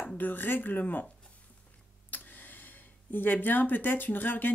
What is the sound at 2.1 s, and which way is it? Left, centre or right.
A woman's voice, left.